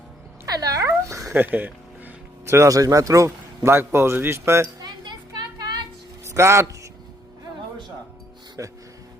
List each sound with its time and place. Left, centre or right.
0.4 s dog: right
0.9 s a sound: right
1.3 s speech: right
2.5 s a man's voice: right
4.8 s children playing: right
5.5 s a sound: right
6.2 s a man's voice: right
8.6 s speech: right